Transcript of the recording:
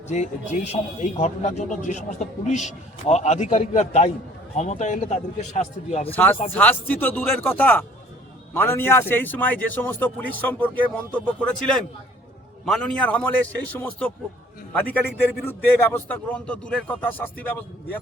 যে এই ঘটনার জন্য যে সমস্ত পুলিশ আধিকারিকরা দায়ী, ক্ষমতায় এলে তাদেরকে শাস্তি দেওয়া হবে। শাস্তি তো দূরের কথা, মাননীয়া সেই সময় যে সমস্ত পুলিশ সম্পর্কে মন্তব্য করেছিলেন, মাননীয়ার আমলে সেই সমস্ত আধিকারিকদের বিরুদ্ধে ব্যবস্থা গ্রহণ তো দূরের কথা, শাস্তি ব্যবস্থা।